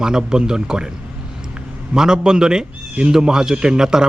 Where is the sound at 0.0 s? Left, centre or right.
Centre.